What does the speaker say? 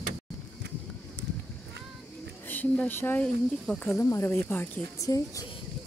Şimdi aşağıya indik bakalım. Arabayı park ettik.